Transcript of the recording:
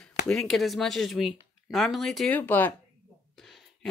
We didn't get as much as we normally do, but.